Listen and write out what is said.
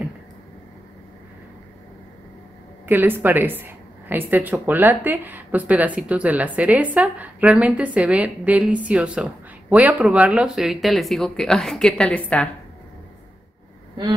¿Qué les parece? Ahí está el chocolate, los pedacitos de la cereza. Realmente se ve delicioso. Voy a probarlos y ahorita les digo qué tal está.